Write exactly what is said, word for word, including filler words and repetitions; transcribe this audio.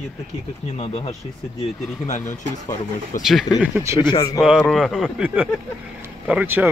Такие, как мне надо, ГАЗ шестьдесят девять, оригинальный, он через фару может посмотреть. Через фару, говорит. Да рычаг.